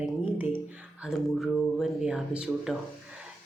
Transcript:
ഇതേ അത് മുഴുവൻ വ്യാപിച്ചു കേട്ടോ.